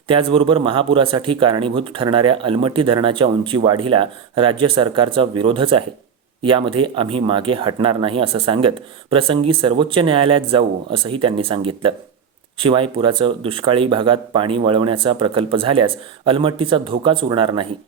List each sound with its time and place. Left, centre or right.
0.1 s speech: centre